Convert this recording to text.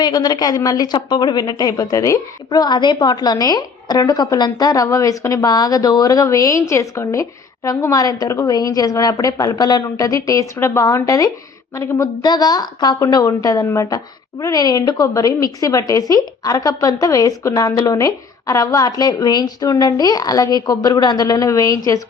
కొందరికి అది మళ్ళీ చప్పబడిపోయినట్టు అయిపోతుంది. ఇప్పుడు అదే పాట్లోనే 2 కప్పులంతా రవ్వ వేసుకొని బాగా దోరగా వేయించేసుకోండి. రంగు మారేంత వరకు వేయించేసుకోండి. అప్పుడే పలపలని ఉంటుంది, టేస్ట్ కూడా బాగుంటుంది, మనకి ముద్దగా కాకుండా ఉంటుంది అనమాట. ఇప్పుడు నేను ఎండు కొబ్బరి మిక్సీ పట్టేసి అరకప్పు అంతా వేసుకున్నా. అందులోనే ఆ రవ్వ అట్లే వేయించుతూ ఉండండి, అలాగే కొబ్బరి కూడా అందులోనే వేయించేసుకో.